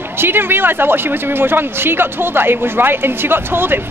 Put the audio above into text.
She didn't realise that what she was doing was wrong. She got told that it was right, and she got told it.